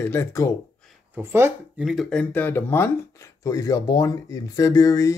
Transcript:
Okay, let's go. So first, you need to enter the month. So if you are born in February,